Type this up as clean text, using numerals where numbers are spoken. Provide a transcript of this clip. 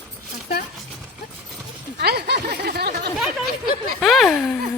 असा.